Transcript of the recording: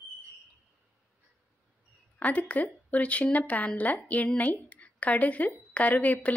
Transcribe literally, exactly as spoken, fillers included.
அதுக்கு ஒரு சின்ன பேனில் எண்ணெய், கடுகு, கருவேப்பிலை.